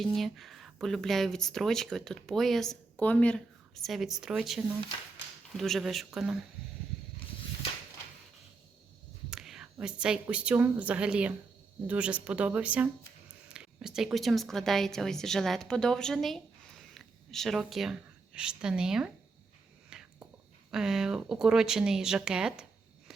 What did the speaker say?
Полюбляю відстрочки, тут пояс, комір, все відстрочено, дуже вишукано. Ось цей костюм взагалі дуже сподобався. Ось цей костюм складається ось жилет подовжений, широкі штани, укорочений жакет.